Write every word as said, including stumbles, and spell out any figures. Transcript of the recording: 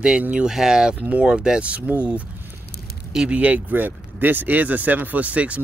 Then you have more of that smooth E V A grip. This is a seven foot six.